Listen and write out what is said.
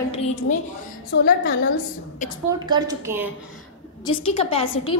Countries में solar panels export कर चुके हैं, जिसकी कैपेसिटी।